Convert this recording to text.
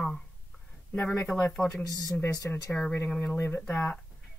Never make a life-altering decision based on a tarot reading. I'm going to leave it at that.